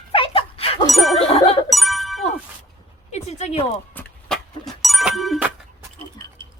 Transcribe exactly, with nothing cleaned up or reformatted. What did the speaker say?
어, 얘 진짜 귀여워.